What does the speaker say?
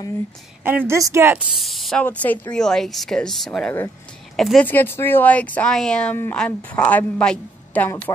And if this gets, I would say 3 likes, because whatever. If this gets 3 likes, I might download.